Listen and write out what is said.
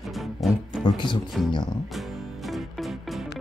얽히설키 있냐?